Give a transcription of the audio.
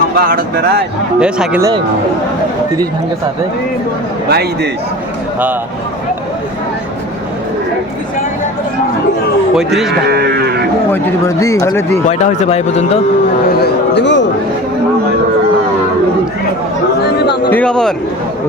এ সাইকেলে 30 ভাঙ্গে সাথে। ভাই দেশ। হ্যাঁ, 35। 35 করে দি হলে দি। কয়টা হয়েছে ভাই পর্যন্ত? দিব। কি খবর?